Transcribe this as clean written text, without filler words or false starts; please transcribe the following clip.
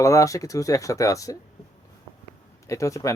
আলাদা আসে, কিছু কিছু একসাথে আসে। এটা হচ্ছে।